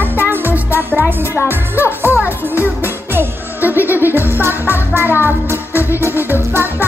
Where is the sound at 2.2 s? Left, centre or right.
Left.